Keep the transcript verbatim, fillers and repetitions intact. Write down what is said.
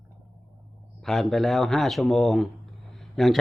ผ่านไปแล้ว ห้า ชั่วโมง ยัง